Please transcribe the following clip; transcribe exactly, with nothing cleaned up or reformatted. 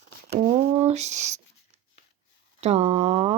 Ось так.